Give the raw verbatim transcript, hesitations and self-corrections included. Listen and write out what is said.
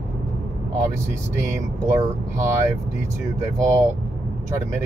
Obviously, Steam, Blurt, Hive, DTube, they've all tried to mitigate.